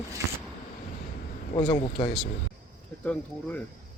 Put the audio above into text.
원상복귀하겠습니다. 했던 돌을.